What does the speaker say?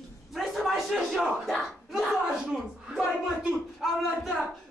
Vrei să mai și joc? Da! Nu s-a ajuns! M-ai bătut! Am lătrat!